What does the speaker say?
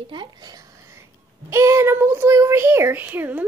That. And I'm all the way over here. Here, let